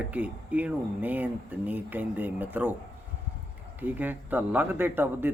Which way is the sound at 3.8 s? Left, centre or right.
Centre.